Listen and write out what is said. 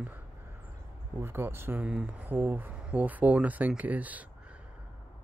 We've got some hawthorn, I think it is.